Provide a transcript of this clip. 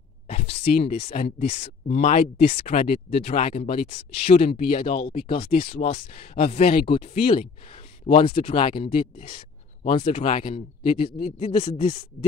I've seen this, and this might discredit the dragon, but it shouldn't be at all, because this was a very good feeling once the dragon did this. Once the dragon did this.